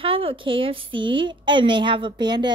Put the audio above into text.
Have a KFC and they have a Panda